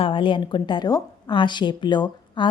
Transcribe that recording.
కావాలి అనుకుంటారో ఆ షేప్లో, ఆ